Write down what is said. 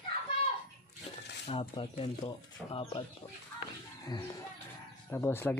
Apat yan po. Apat po. Tapos lagyan.